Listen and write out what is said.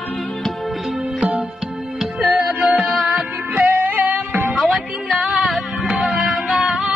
Laglagipem, awan tinagkuangan.